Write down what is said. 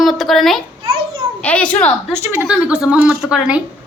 মোহাম্মদ তো করে নাই। এই যে শোনো, দুষ্টুমি তো তুমি করছো, মোহাম্মদ তো করে নাই।